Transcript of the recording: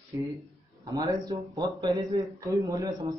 कि हमारे जो बहुत पहले से कोई मोहल्ले में समस्या।